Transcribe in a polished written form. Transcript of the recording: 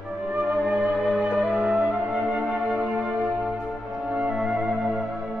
(no speech)